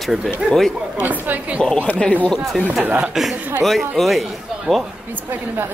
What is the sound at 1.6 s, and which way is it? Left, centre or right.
Speech, left.